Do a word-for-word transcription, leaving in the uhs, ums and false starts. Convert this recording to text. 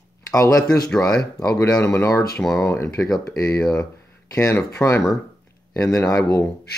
I'll let this dry. I'll go down to Menards tomorrow and pick up a uh, can of primer, and then I will